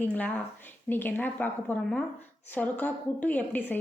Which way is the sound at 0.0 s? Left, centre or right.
Left.